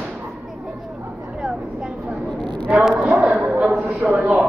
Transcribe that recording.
Now, at the end, I was just showing off.